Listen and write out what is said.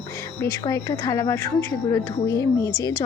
বেশ কয়েকটা থালা বাসন সেগুলো ধুয়ে মেজে।